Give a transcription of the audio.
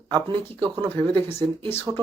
আপনি কি কখনো ভেবে দেখেছেন এই ছোট